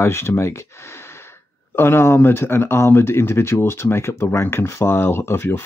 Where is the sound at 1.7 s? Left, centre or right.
Left.